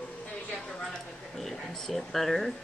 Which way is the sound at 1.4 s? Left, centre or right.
Centre.